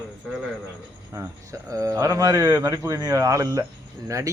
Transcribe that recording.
அவரை மாதிரி நடிப்புக்கு இனி ஆள் இல்லை. நடி.